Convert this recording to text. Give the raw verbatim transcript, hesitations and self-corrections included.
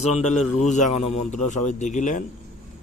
চণ্ডালের রুহ জাগানো মন্ত্রটা সবাই দেখিলেন।